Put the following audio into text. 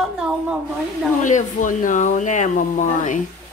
Não, mamãe, não. Não levou não, né, mamãe?